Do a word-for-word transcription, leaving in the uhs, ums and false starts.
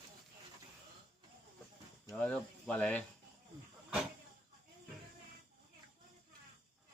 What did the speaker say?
เดี๋ยวจะว่าอะไร